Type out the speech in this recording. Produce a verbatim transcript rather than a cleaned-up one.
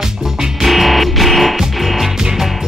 (no speech)